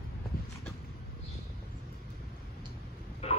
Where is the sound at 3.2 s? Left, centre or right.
Left.